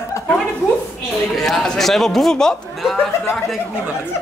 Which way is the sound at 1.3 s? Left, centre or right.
Centre.